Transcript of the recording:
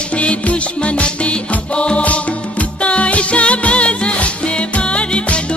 اے دشمن تی ابا۔ کتا شہباز۔